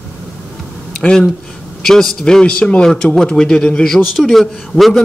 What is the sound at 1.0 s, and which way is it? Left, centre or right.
A man's voice, centre.